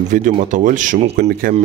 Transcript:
الفيديو ما طولش، ممكن نكمل.